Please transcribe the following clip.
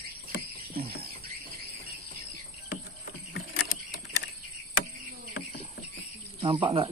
Nampak nggak?